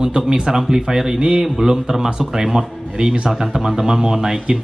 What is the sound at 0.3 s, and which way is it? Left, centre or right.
A man's voice, centre.